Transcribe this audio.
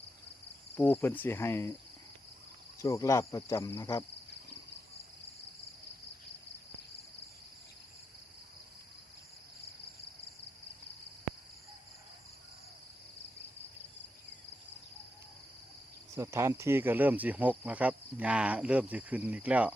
ปู่เพิ่นสิให้โชคลาภประจำนะครับ สถานที่ก็เริ่มสิหกนะครับหญ้าเริ่มสิขึ้นอีกแล้ว